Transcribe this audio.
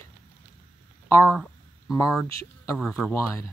Our Marge a river wide.